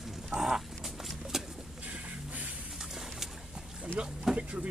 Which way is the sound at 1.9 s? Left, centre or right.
Right.